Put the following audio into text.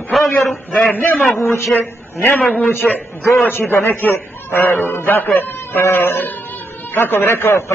Provjeru da je nemoguće doći do neke, dakle, kako bi rekao,